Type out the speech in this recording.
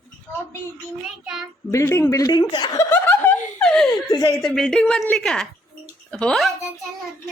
हो, बिल्डिंग नाही का? Building, building. तुझ्या इथे बिल्डिंग बनली का? हो. त्याच्या.